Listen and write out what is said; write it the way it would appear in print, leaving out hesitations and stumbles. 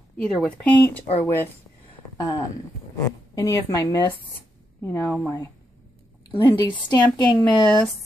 Either with paint or with any of my mists, you know, my Lindy's Stamp Gang mists.